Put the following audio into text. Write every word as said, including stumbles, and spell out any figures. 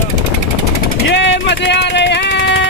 ये मजे आ रहे हैं।